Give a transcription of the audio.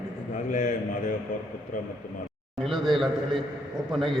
ಈಗಾಗಲೇ ಮಹದೇವಪ್ಪ ಅವ್ರ ಪುತ್ರ ಮತ್ತು ನಿಲ್ಲೋದೇ ಇಲ್ಲ ಅಂತ ಹೇಳಿ ಓಪನ್ ಆಗಿ.